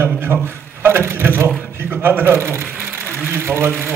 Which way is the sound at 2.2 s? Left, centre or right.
Right.